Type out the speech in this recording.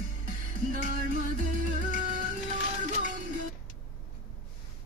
Darmadağın yorgun.